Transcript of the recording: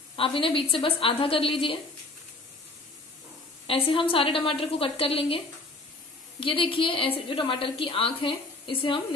आप इन्हें बीच से बस आधा कर लीजिए। ऐसे हम सारे टमाटर को कट कर लेंगे। ये देखिए, ऐसे जो टमाटर की आंख है इसे हम